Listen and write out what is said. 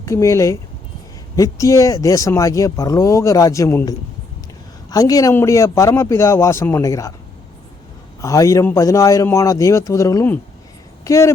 மேலே நித்திய தேசமாகிய பரலோக ராஜ்யம் உண்டு. அங்கே நம்முடைய பரமபிதா வாசம் பண்ணுகிறார். ஆயிரம் பதினாயிரமான தெய்வ தூதர்களும்.